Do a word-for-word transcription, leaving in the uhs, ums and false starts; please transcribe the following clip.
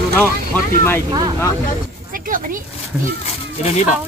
ເນາະ ຮອດປີໃໝ່ປີໜຶ່ງເນາະ ໃສ່ເກືອບອັນນີ້ ເປັນອັນນີ້ບໍ່?